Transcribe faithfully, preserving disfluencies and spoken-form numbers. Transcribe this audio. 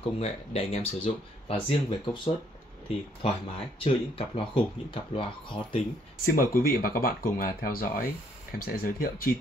Công nghệ để anh em sử dụng. Và riêng về công suất thì thoải mái chơi những cặp loa khủng, những cặp loa khó tính. Xin mời quý vị và các bạn cùng theo dõi. Em sẽ giới thiệu chi